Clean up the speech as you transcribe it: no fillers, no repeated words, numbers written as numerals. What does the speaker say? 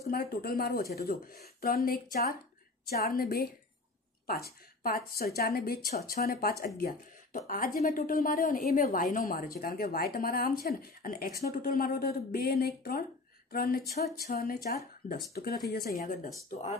મારે ટોટલ મારવો છે તો જો 3 ને 1 4, 4 ને 2 5, 5, સોરી, 4 ને 2 6, 6 ને 5 11. તો આ જે મેં ટોટલ માર્યો ને એ મેં વાયનો માર્યો છે, કારણ કે વાય તમારા આમ છે ને, અને એક્સનો ટોટલ મારવો તો 2 ને 1 3, 3 ને 6, 6 ને 4 10. તો કેટલા થઈ જશે અહીંયા આગળ? 10. તો આ.